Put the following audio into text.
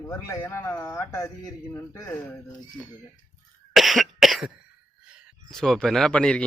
வரல, ஏன்னா நான் ஆட்டை அதிகரிக்கணுன்ட்டு இதை வச்சுக்கிட்டு இருக்கேன். ஸோ இப்போ என்ன பண்ணியிருக்கீங்க?